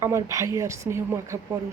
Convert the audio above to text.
আমার ভাইয়ার স্নেহমাখা পরশ।